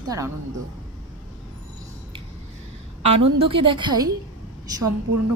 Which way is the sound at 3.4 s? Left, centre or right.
Centre.